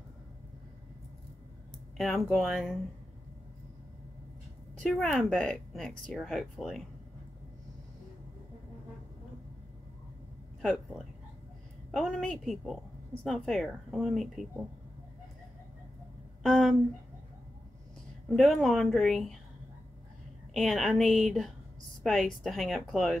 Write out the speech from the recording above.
And I'm going to Rhinebeck next year, hopefully. Hopefully. I want to meet people. It's not fair. I want to meet people. I'm doing laundry, and I need space to hang up clothes.